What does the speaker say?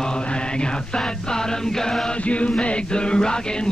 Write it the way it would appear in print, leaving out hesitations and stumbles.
Hang out. Fat bottom girls, you make the rockin'.